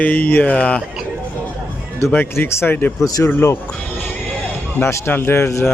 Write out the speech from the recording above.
এই দুবাই ক্রিক সাইডে প্রচুর লোক ন্যাশনাল ডের।